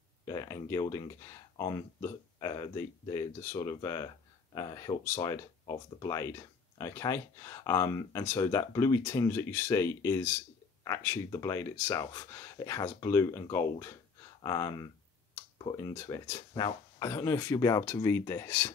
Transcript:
and gilding on the sort of hilt side of the blade. Okay, and so that bluey tinge that you see is actually the blade itself. It has blue and gold put into it. Now, I don't know if you'll be able to read this.